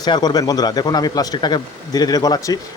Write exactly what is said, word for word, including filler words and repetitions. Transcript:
Share করবেন বন্ধুরা। দেখুন, আমি প্লাস্টিকটাকে ধীরে ধীরে গলাচ্ছি।